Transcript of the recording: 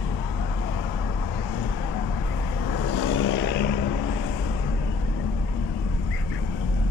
(no speech)